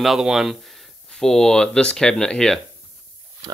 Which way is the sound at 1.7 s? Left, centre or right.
Left.